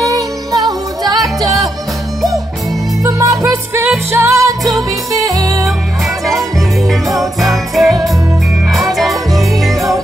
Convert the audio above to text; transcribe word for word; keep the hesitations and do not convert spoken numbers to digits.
No doctor for my prescription to be filled. I don't need no doctor. I don't need no.